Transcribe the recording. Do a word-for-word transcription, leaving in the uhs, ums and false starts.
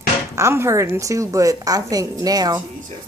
I'm hurting too, but I think now.